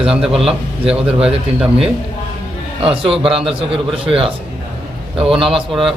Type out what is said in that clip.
জানতে পারলাম যে ওদের বাড়িতে তিনটা মেয়ে বারান্দার চোখের উপরে শুয়ে আছে। তো ও নামাজ পড়া।